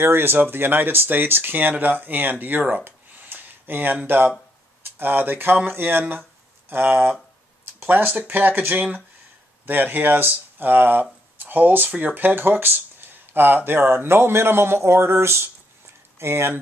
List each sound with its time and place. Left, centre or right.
0.0 s speech: right